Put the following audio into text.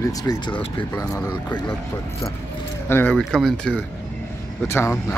Did speak to those people and had a little quick look, but anyway, we've come into the town now.